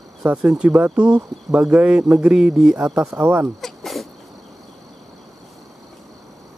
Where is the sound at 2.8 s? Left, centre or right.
Right.